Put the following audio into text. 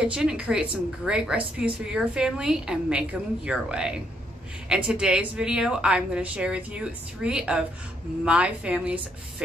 Kitchen and create some great recipes for your family and make them your way. In today's video, I'm going to share with you three of my family's